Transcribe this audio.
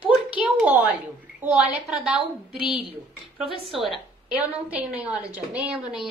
Por que o óleo? O óleo é para dar o brilho. Professora, eu não tenho nem óleo de amêndoa, nem